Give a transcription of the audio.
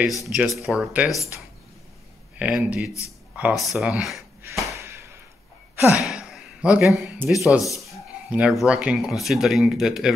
Just for a test, and it's awesome. Okay, this was nerve-wracking considering that